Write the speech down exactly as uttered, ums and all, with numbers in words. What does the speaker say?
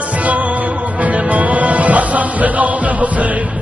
دستان ما. قسم به نام حسین.